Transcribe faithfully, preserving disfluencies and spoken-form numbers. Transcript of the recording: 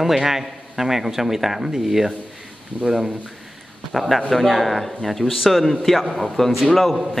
Tháng mười hai năm hai nghìn không trăm mười tám thì chúng tôi đang lắp đặt cho nhà nhà chú Sơn Thiệu ở phường Dĩu Lâu.